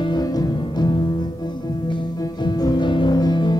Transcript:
(no speech)